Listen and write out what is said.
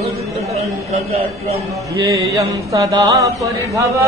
शङ्खचक्रं ध्येयं सदा परिभव।